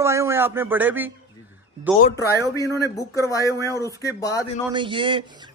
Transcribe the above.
करवाए हुए हैं आपने बड़े भी, दो ट्रायो भी इन्होंने बुक करवाए हुए हैं। और उसके बाद इन्होंने ये